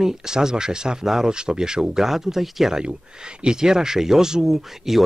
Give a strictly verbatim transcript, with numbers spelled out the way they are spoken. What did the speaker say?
Sazvaše sav narod što bješe u gradu da ih tjeraju. I tjeraše Jozuu i.